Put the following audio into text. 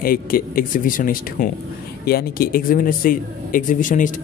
एक एग्जीबिशनिस्ट हूँ, यानी कि एग्जीबिशनिस्ट।